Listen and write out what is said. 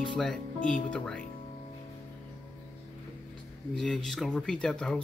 flat, E with the right. You're just gonna repeat that the whole